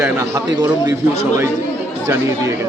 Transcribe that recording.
যায় না, হাতে গরম রিভিউ সবাই জানিয়ে দিয়ে গেছে।